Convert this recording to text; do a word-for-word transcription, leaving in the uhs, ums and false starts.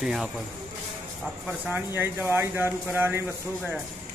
यहाँ पर? अब परेशानी यही, दवाई दारू करा लें बस हो गया।